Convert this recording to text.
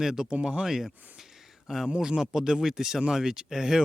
Не допомагає. Можна подивитися навіть.